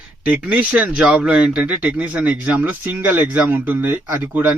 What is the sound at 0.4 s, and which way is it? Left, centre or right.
Speech, right.